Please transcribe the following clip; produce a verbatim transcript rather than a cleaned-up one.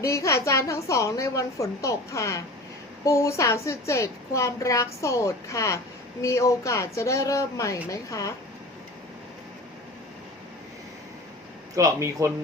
ดีค่ะอาจารย์ทั้งสองในวันฝนตกค่ะ ปูสามสิบเจ็ดความรักโสดค่ะ มีโอกาสจะได้เริ่มใหม่ไหมคะ ก็มีคน